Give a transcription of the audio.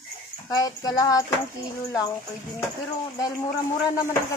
Kahit kalahating kilo lang, pwede na. Pero dahil mura-mura naman ang